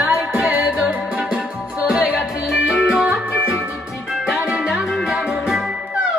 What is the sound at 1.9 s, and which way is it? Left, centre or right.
Music, centre.